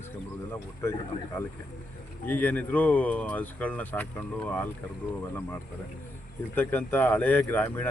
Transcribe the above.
ಬರೋದೆಲ್ಲ ಹೊಟ್ಟೋಯ್ತು ನಮ್ಮ ಕಾಲಕ್ಕೆ. ಈಗೇನಿದ್ರು ಹಸುಗಳನ್ನ ಸಾಕೊಂಡು ಹಾಲು ಕರೆದು ಅವೆಲ್ಲ ಮಾಡ್ತಾರೆ. ಇರ್ತಕ್ಕಂಥ ಹಳೆಯ ಗ್ರಾಮೀಣ.